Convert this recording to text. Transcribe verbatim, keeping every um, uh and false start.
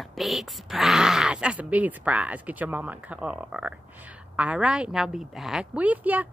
A big surprise. That's a big surprise. Get your mama a car. All right, and I'll be back with ya.